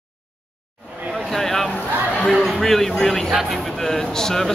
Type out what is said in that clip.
Okay, we were really, really happy with the service.